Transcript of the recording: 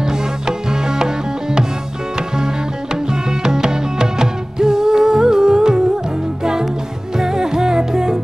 Duh engkang naha.